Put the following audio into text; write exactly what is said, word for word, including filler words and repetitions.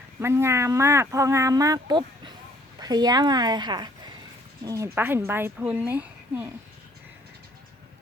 มันงามมาก พองามมากปุ๊บ เพลี้ยมาเลยค่ะ นี่เห็นปะเห็นใบพรุนไหมนี่